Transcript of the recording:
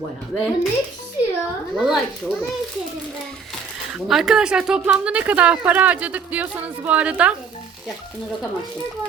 Bayağı ve. Bu ne ekşi ya? Vallahi ekşi oğlum. Bunu içerim ben. Arkadaşlar, toplamda ne kadar para harcadık diyorsanız bu arada. Gel şunu rakam açtım.